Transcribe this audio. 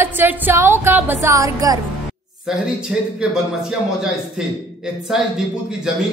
चर्चाओं का बाजार गर्म। शहरी क्षेत्र के बनमसिया मौजा स्थित एक्साइज डिपो की जमीन।